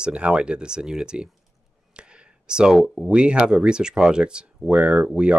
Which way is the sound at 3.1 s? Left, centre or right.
Right.